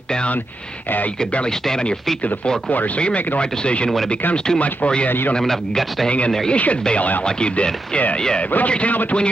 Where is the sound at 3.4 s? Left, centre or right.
Left.